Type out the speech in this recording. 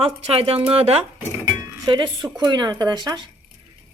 Alt çaydanlığa da şöyle su koyun arkadaşlar.